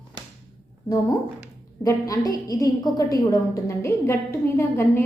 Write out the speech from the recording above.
నోము గట్ అంటే ఇది ఇంకొకటి కూడా ఉంటుందండి. గట్టు మీద గన్నేరు.